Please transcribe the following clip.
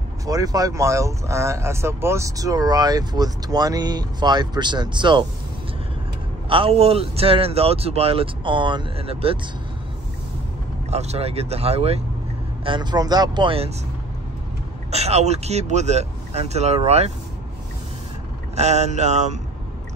45 miles, and I'm supposed to arrive with 25%. So I will turn the autopilot on in a bit after I get the highway, and from that point I will keep with it until I arrive. And